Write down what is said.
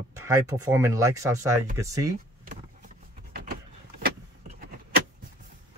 High performing lights outside, you can see.